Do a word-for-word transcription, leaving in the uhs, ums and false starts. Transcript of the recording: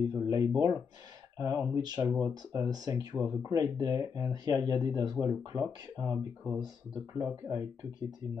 With a label uh, on which I wrote uh, "Thank you, have a great day." And here I added as well a clock, uh, because the clock I took it in.